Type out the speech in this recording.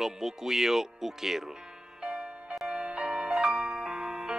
の報いを受ける。